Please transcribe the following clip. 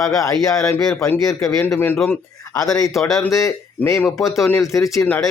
5000 பேர் பங்கேற்க வேண்டும் என்றும், அதனைத் தொடர்ந்து மே 31இல் திருச்சியில்.